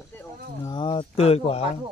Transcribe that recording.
Nó tươi quá.